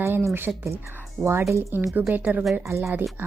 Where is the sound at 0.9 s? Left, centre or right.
Right.